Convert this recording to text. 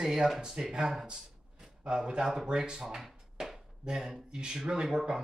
Stay up and stay balanced without the brakes on, then you should really work on.